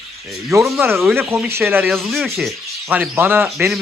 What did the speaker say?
Yorumlara öyle komik şeyler yazılıyor ki hani bana benim.